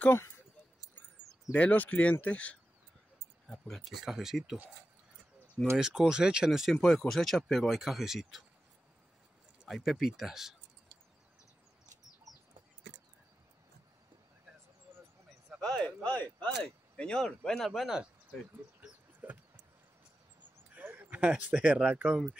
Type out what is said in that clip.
De los clientes. Ah, por aquí el cafecito. No es cosecha, no es tiempo de cosecha, pero hay cafecito. Hay pepitas. Ay, ay, ay, señor, buenas, buenas. Este berraco.